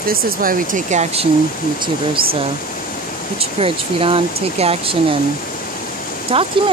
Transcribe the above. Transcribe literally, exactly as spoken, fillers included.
This is why we take action, YouTubers, so put your courage feet on, take action, and document.